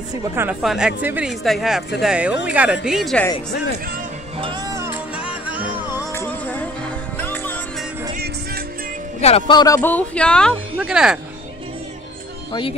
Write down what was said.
See what kind of fun activities they have today. Oh, we got a DJ. Look at that. DJ. We got a photo booth, y'all. Look at that. Oh, you can.